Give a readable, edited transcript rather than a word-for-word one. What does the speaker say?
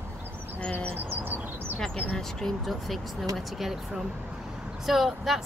Can't get an ice cream, don't think there's nowhere to get it from. So that's